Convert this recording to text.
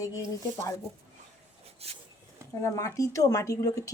এগিয়ে নিতে পারবো। কেননা মাটি তো, মাটিগুলোকে ঠিক।